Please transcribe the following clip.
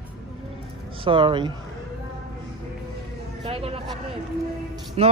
Sorry. Traigo la carreta. No.